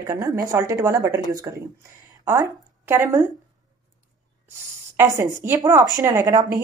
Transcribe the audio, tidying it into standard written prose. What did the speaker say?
करना, मैं सॉल्टेड वाला बटर यूज़ कर रही हूँ। और कैरेमल एसेंस, ये पूरा ऑप्शनल है, अगर आप नहीं।